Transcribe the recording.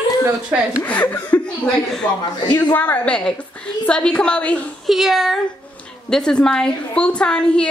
No trash cans. We use Walmart bags. Use Walmart bags. So if you come over here, this is my futon here.